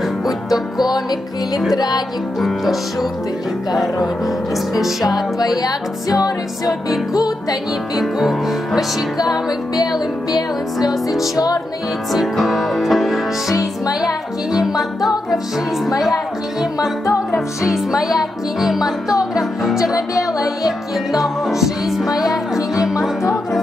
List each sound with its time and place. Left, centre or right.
1.8 s music: left
2.4 s music: centre
4.7 s music: centre
5.4 s music: left
7.9 s music: centre
9.9 s music: left
12.1 s music: centre
13.5 s music: left
14.5 s music: centre
17.6 s music: centre